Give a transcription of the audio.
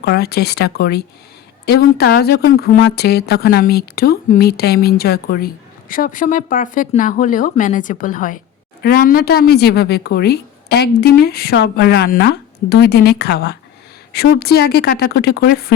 করার চেষ্টা করি এবং তারা যখন ঘুমাচ্ছে তখন আমি একটু me time enjoy করি। সবসময় পারফেক্ট না হলেও ম্যানেজেবল হয়। রান্নাটা আমি যেভাবে করি, একদিনে সব রান্না, 2 দিনে খাওয়া। সবজি আগে কাটাকুটি করে।